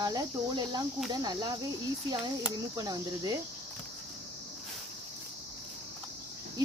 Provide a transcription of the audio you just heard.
தோல் எல்லாம் கூட நல்லாவே ஈஸியாகவே ரிமூவ் பண்ண வந்துடுது.